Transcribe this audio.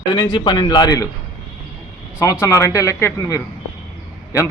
10 నుంచి 12 లారీలు సంవత్సరంన్నర అంటే లెక్కెట్టండి మీరు. ఎంత.